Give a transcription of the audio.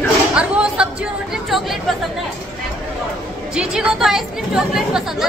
और वो सब्जी और रोटी चॉकलेट पसंद है। जीजी को तो ice cream chocolate पसंद है।